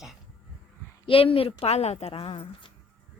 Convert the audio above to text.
ఏం మీరు పాలు తాగుతారా?